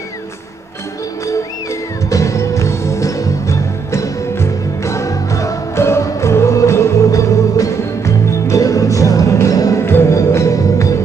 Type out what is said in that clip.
Little China girl.